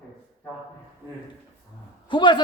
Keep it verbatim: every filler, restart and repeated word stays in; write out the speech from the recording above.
자, 네. 후발.